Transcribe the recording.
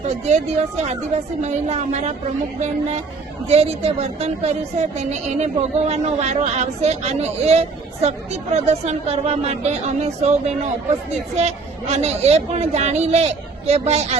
તો જે દિવસે આદિવાસી મહિલા અમારા પ્રમુખ બેનને જે રીતે વર્તન કર્યું છે તેને એને ભોગવવાનો વારો આવશે અને એ શક્તિ પ્રદર્શન કરવા માટે અમે સૌ બહેનો ઉપસ્થિત છે અને એ પણ જાણી લે કે ભાઈ.